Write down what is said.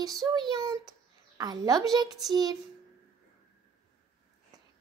Souriante à l'objectif.